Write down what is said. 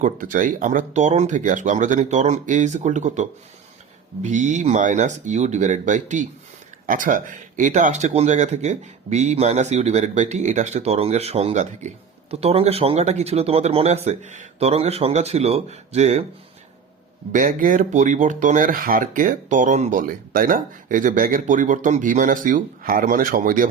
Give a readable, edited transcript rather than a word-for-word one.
করতে চাই, আমরা ত্বরণ থেকে আসবো। আমরা জানি ত্বরণ এ is equal to কত? V minus U divided by T. আচ্ছা, এটা আসছে কোন জায়গা থেকে? V minus U divided by T, এটা আসছে তরঙ্গের সংজ্ঞা থেকে। তো তরঙ্গের সংজ্ঞাটা কি ছিল তোমাদের মনে আছে? তরঙ্গের সংজ্ঞা ছিল যে বেগের পরিবর্তনের হারকে ত্বরণ বলে, তাই না? এই যে বেগের পরিবর্তন V minus you, হার মানে সময় দিয়ে।